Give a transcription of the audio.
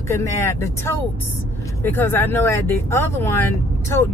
Looking at the totes, because I know at the other one, tote.